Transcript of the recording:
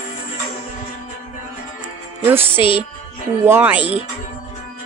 You'll see why.